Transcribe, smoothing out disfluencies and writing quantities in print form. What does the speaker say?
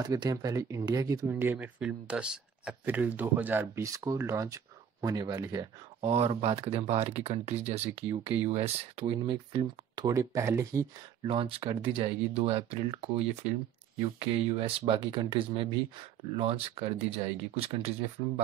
बात करते हैं पहले इंडिया की, तो इंडिया में फिल्म 10 अप्रैल 2020 को लॉन्च होने वाली है। और बात करते हैं बाहर की कंट्रीज़ जैसे कि यूके, यूएस, तो इनमें फिल्म थोड़े पहले ही लॉन्च कर दी जाएगी। 2 अप्रैल को ये film UK, US बाकी कंट्रीज़ में भी लॉन्च कर दी जाएगी। कुछ कंट्रीज़ में फिल्म।